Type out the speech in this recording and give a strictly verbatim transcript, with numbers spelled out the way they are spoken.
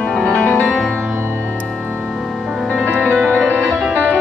(no speech)